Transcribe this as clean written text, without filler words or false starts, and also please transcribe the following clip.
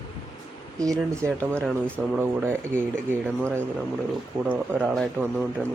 ഈ രണ്ട് ചേട്ടന്മാരാണ് ഗൈസ് നമ്മുടെ കൂടെ ഗൈഡെന്ന് പറയുന്നത് നമ്മുടെ കൂടെ ഒരാളായിട്ട് വന്നുകൊണ്ടിരുന്നത്.